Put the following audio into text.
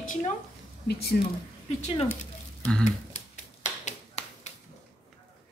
미친놈? 미친놈. 미친놈.